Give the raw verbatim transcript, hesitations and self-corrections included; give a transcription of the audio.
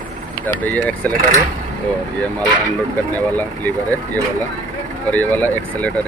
यहाँ पे ये एक्सेलेटर है और ये माल अनलोड करने वाला लीवर है ये वाला, और ये वाला एक्सेलेटर।